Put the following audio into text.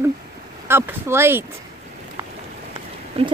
A plate. I'm